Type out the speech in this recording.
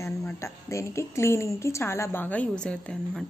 అనమాట. దేనికి క్లీనింగ్కి చాలా బాగా యూజ్ అవుతాయి అన్నమాట.